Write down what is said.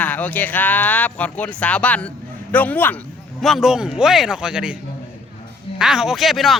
โอเคครับ ขอบคุณสาวบ้านดงม่วง ม่วงดงเว้ยเนาะ คอยก็ดี โอเคพี่น้อง